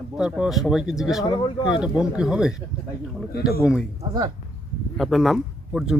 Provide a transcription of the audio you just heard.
তারপর সবাইকে জিজ্ঞেস করলাম কি এটা বোম কি হবে? বললো কি এটা বোমই। আপনার নাম? অর্জুন।